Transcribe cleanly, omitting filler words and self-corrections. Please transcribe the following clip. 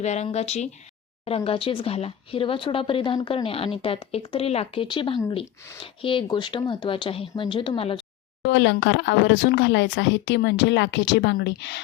हिरव्या रंगाचीच घाला. हिरवा चुडा परिधान करणे आणि त्यात एकतरी लाखेची भांगडी ही एक गोष्ट महत्त्वाची आहे. म्हणजे तुम्हाला जो अलंकार आवर्जून घालायचा आहे ती म्हणजे लाखेची बांगडी.